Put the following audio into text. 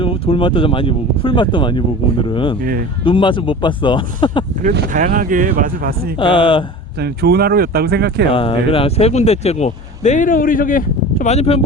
돌맛도 좀 많이 보고 풀맛도 많이 보고 오늘은 예. 눈맛을 못 봤어. 그래도 다양하게 맛을 봤으니까 저는 좋은 하루였다고 생각해요. 예. 그래 세 군데째고 내일은 우리 저기 저 맞은편.